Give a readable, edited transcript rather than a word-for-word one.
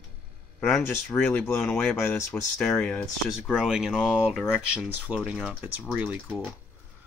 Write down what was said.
But I'm just really blown away by this wisteria. It's just growing in all directions, floating up. It's really cool.